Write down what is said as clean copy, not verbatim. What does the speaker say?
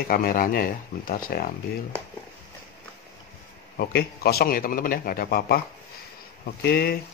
Kameranya ya, bentar saya ambil. Oke, kosong ya teman-teman ya, nggak ada apa-apa. Oke.